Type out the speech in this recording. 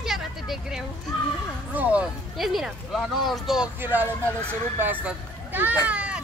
Chiar atât de greu. Nu. Iasmina. La 92 kg ale mele se rupe asta. Da.